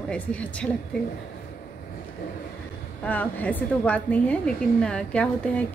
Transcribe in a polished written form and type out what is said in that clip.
ऐसे ही अच्छा लगते हैं। ऐसे तो बात नहीं है, लेकिन क्या होता है।